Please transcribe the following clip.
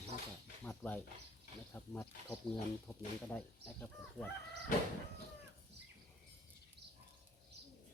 เราก็มัดไว้นะครับ มัดทบเงินทบหยังก็ได้นะครับเพื่อนๆ